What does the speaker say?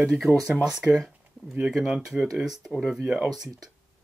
Die große Maske, wie er genannt wird, ist oder wie er aussieht.